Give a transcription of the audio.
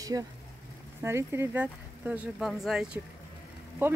Еще, смотрите, ребят, тоже бонзайчик.